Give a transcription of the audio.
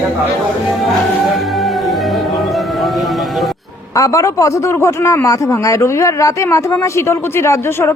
আবারও পথ দুর্ঘটনা মাথাভাঙায়। রবিবার রাতে মাথাভাঙা শীতলকুচি রাজ্য সড়ক।